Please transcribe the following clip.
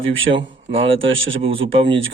Się, no ale to jeszcze, żeby uzupełnić.